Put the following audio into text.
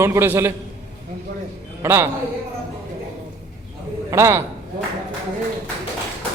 Sound ಕೊಡಿ ಸಲಿ. ಅಣ್ಣ, ಅಣ್ಣ.